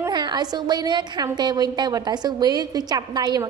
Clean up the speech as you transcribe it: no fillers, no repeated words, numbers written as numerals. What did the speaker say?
ថាឲ្យស៊ូប៊ីហ្នឹងខំគេវិញទៅប៉ុន្តែស៊ូប៊ីគឺចាប់ដៃមក។